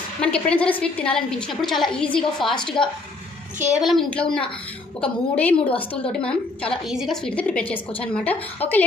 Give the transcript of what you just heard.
మనకి ఎప్పుడైనా సరే స్వీట్ తినాలనిపించినప్పుడు చాలా ఈజీగా ఫాస్ట్గా కేవలం ఇంట్లో ఉన్న ఒక మూడే మూడు వస్తువులతోటి మనం చాలా ఈజీగా స్వీట్ అయితే ప్రిపేర్ చేసుకోవచ్చు అనమాట. ఓకే.